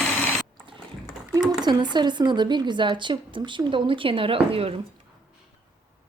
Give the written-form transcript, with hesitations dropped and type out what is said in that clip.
Yumurtanın sarısını da bir güzel çırptım. Şimdi onu kenara alıyorum.